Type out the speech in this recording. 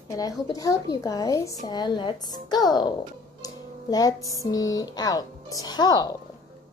And I hope it helped you guys, and let's go! Let's me out. How?